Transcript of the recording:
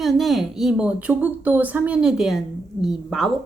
이 뭐 조국도 사면에 대한 이